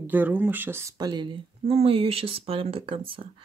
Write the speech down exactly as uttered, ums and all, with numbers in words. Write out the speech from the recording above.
Дыру мы сейчас спалили. Но мы ее сейчас спалим до конца.